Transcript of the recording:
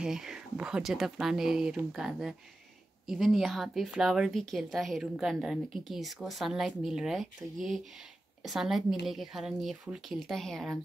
है, बहुत ज़्यादा प्लांट है ये रूम का अंदर। इवन यहाँ पे फ्लावर भी खिलता है रूम का अंदर में, क्योंकि इसको सनलाइट मिल रहा है, तो ये सनलाइट मिलने के कारण ये फूल खिलता है आराम।